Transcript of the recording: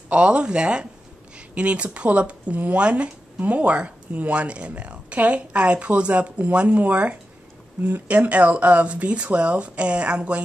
All of that, you need to pull up one more 1 ml. Okay, I pulled up one more ml of B12, and I'm going